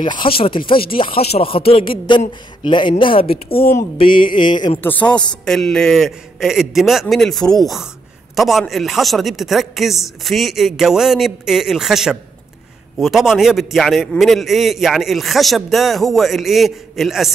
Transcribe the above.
حشرة الفاش دي حشرة خطيرة جدا، لأنها بتقوم بامتصاص الدماء من الفروخ. طبعا الحشرة دي بتتركز في جوانب الخشب، وطبعا هي يعني من الايه، يعني الخشب ده هو الايه الأساس.